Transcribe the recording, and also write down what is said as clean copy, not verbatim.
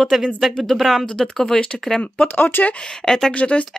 Więc jakby dobrałam dodatkowo jeszcze krem pod oczy, także to jest